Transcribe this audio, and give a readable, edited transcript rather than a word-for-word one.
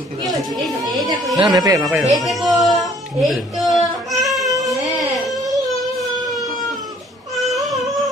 না, মেপে মাপাই। এই দেখো, এই তো, হ্যাঁ।